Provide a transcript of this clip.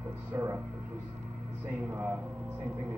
Syrup, which was the same thing they